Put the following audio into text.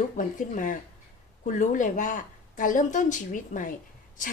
ลุกมันขึ้นมา คุณรู้เลยว่าการเริ่มต้นชีวิตใหม่